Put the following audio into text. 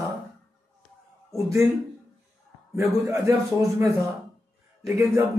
उस दिन मैं कुछ अजब सोच में था, लेकिन जब।